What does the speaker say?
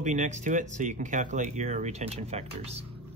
Be next to it so you can calculate your retention factors.